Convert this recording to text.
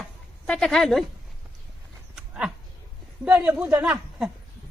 চারটা খাই লই। বেরিয়ে বুঝে না।